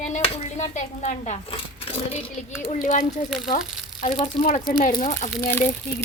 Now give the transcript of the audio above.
ഞാൻ ഉള്ളി നട്ടേക്കുന്നതാണ്ടാ. നമ്മൾ വീട്ടിലേക്ക് ഉള്ളി വാങ്ങിച്ചു വെച്ചപ്പോൾ അത് കുറച്ച് മുളച്ചിട്ടുണ്ടായിരുന്നു. അപ്പോൾ ഞാൻ ഈ